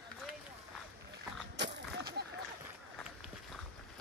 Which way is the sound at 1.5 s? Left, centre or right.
Right.